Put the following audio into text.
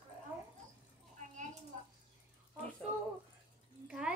Also, guys.